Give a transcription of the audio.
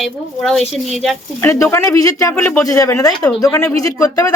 চাইবো ওরাও এসে নিয়ে যাক খুব। মানে দোকানে ভিজিট না করলে বোঝা যাবে না, তাই তো? দোকানে ভিজিট করতে হবে।